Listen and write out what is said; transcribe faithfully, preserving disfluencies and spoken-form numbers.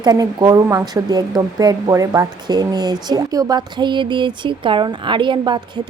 এখানে গরু মাংস দিয়ে একদম পেট ভরে ভাত খেয়ে নিয়েছি। কেউ ভাত খাইয়ে দিয়েছি, কারণ আরিয়ান ভাত খেতে।